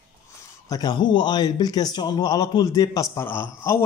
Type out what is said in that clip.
لكن هو قايل بال question انه على طول D passe par A. أول.